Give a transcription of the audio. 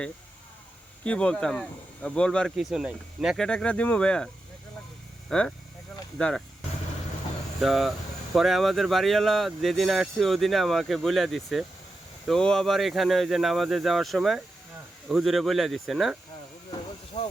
কি বলতাম, বলবার কিছু নাই। নেকড়া টেকড়া দিমু ভাইয়া? হ্যাঁ দাঁড়া। তো পরে আমাদের বাড়িওয়ালা যেদিন আসছি ওদিনে আমাকে বলে দিছে। তো ও আবার এখানে ওই যে নামাজে যাওয়ার সময় হুজুরে বলে দিছে না?